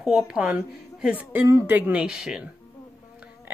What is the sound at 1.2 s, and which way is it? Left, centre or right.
Speech, right.